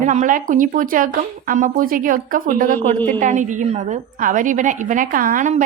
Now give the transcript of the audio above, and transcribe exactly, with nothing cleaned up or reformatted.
നമ്മളെ കുഞ്ഞിപ്പൂച്ചക്കും അമ്മപ്പൂച്ചയ്ക്കും ഒക്കെ ഫുഡൊക്കെ കൊടുത്തിട്ടാണ് ഇരിക്കുന്നത്. അവരിവനെ ഇവനെ കാണുമ്പോൾ.